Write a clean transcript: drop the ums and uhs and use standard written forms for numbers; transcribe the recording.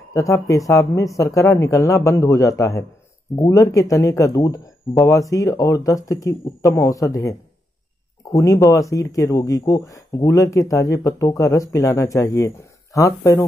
तथा पेशाब में शर्करा निकलना बंद हो जाता है। गूलर के तने का दूध बवासीर और दस्त की उत्तम औषध है। खूनी बवासीर के रोगी को गूलर के ताजे पत्तों का रस पिलाना चाहिए। हाथ पैरों।